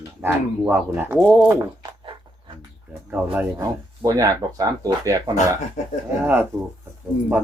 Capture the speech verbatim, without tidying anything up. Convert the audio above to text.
ล้านกว่าพุ่นล่ะ โอ้ แปดเก้าไร่ เอาบ่ยากดอกสามตัวแตกคนละ สาธุ อืม